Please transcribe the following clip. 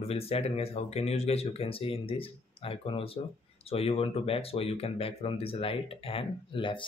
Will set. And guys, how can you use guys, you can see in this icon also. So you want to back, so you can back from this right and left.